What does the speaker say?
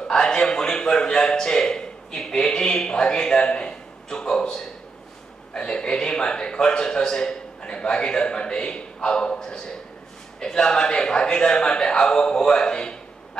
આ જે મૂડી પર વ્યાજ છે એ પેઢી ભાગીદારને ચૂકવશે, એટલે પેઢી માટે ખર્ચ થશે અને ભાગીદાર માટે એ આવક થશે. એટલા માટે ભાગીદાર માટે આવક હોવાથી.